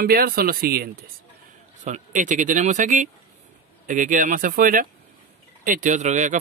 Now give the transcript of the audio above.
Cambiar son los siguientes. Son este que tenemos aquí, el que queda más afuera, este otro que hay acá.